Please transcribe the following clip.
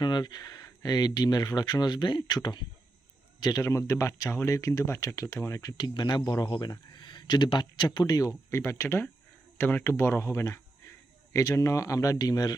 এই ডিমের প্রোডাকশন আসবে ছোটো, যেটার মধ্যে বাচ্চা হলেও কিন্তু বাচ্চাটা তেমন একটা টিকবে না, বড় হবে না। যদি বাচ্চা ফুটেও ওই বাচ্চাটা তেমন একটা বড় হবে না। এই জন্য আমরা ডিমের।